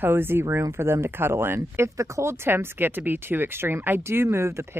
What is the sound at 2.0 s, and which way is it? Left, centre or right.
Speech, right.